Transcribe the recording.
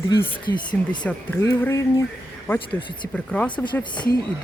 273 гривні. Бачите, ось ці прикраси вже всі.